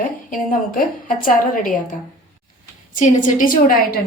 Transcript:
ഇനി നമുക്ക് അച്ചാർ റെഡിയാക്കാം. ചീനച്ചട്ടി ചൂടായിട്ടുണ്ട്.